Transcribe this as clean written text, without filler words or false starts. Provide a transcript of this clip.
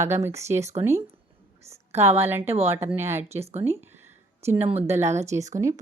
బాగా మిక్స్ చేసుకొని కావాలంటే వాటర్ని యాడ్ చేసుకొని చిన్న ముద్దలాగా చేసుకొని.